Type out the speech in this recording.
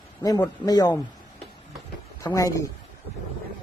ไม่หมดไม่ยอม ทำไงดี